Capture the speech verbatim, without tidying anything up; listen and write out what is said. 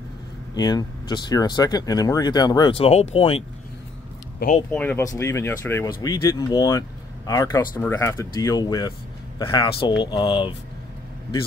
In just here in a second, and then we're gonna get down the road. So the whole point, the whole point of us leaving yesterday was we didn't want our customer to have to deal with the hassle of these.